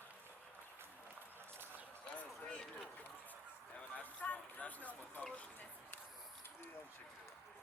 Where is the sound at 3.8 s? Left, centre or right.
Left.